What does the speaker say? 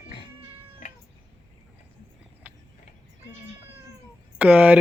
का।